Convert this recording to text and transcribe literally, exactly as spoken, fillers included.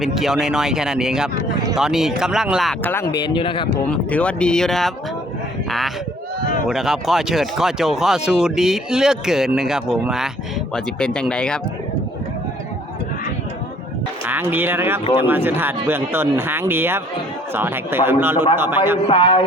เป็นเกลียวน้อยๆแค่นั้นเองครับ ตอนนี้กำลังลากกำลังเบนอยู่นะครับ ผมถือว่าดีอยู่นะครับ อ่ะ โอ้นะครับข้อเฉิดข้อโจข้อสู้ดีเลือกเกินนะครับ ผมอ่ะว่าจะเป็นจังไดครับ หางดีแล้วนะครับจังหวะสุดท้ายเบื้องต้นหางดีครับสอแท็กเตอร์ครับรอลุ้นต่อไปครับ ซ้าย